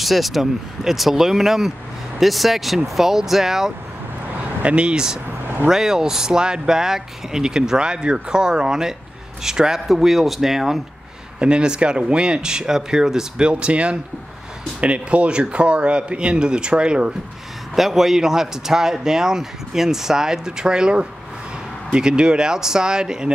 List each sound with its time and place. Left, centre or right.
0.0 s a man's voice: centre
4.6 s a man's voice: right
11.3 s a man's voice: centre
17.7 s a man's voice: centre